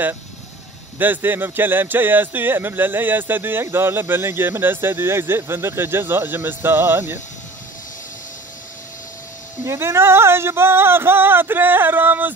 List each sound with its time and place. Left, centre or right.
0.9 s speech: right
9.7 s speech: right